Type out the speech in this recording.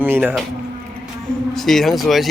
มีนะครับ สีทั้งสวย